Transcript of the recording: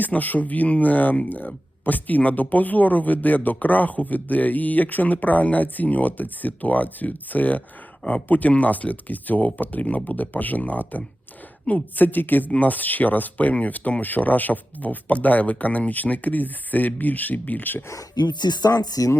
Звісно, що він постійно до позору веде, до краху веде. І якщо неправильно оцінювати ситуацію, це потім наслідки цього потрібно буде пожинати. Ну, це тільки нас ще раз впевнює в тому, що Раша впадає в економічний кризис все більше і більше. І ці санкції, ну,